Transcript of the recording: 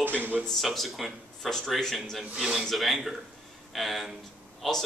Coping with subsequent frustrations and feelings of anger. And also.